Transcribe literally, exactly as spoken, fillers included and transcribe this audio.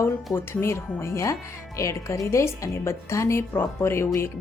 કોથમીર હું અહીંયા એડ કરી દઈશ અને બધાને પ્રોપર એવું એક.